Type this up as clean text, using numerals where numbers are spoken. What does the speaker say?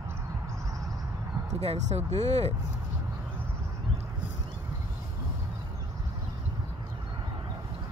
They got it so good.